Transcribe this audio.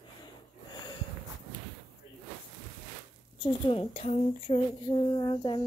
Just doing tongue tricks and then.